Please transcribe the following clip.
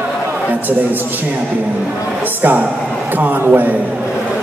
And today's champion, Scott Conway.